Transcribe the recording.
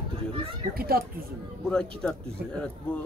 Duruyoruz. Bu Kitap Düzü mü? Bura Kitap Düzü. Evet, bu.